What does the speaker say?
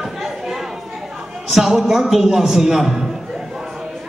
Sağlıkla kullansınlar.